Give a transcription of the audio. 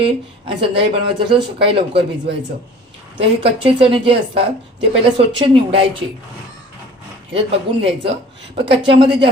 आणि संध्याकाळी बनवायचं असेल सकाळी लवकर भिजवायचं. तर हे कच्चे चणे जे असतात ते पहिला स्वच्छ निवडायचे, ह्याच्यात बघून घ्यायचं, पण कच्च्यामध्ये जास्त.